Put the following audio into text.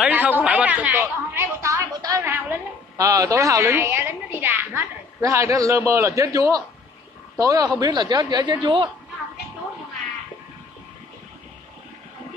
Lấy không phải ban ngày, con không lấy buổi tối, buổi tối là hào lính. Ờ, tối hào lính. Lính nó đi làm hết rồi. Thứ hai nữa lơ mơ là chết chúa. Tối không biết là chết, dễ chết chúa. Nó không chết chúa nhưng mà.